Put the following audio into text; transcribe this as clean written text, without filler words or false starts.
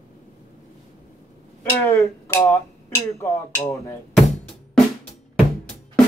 Y, K, Y, K, K, N.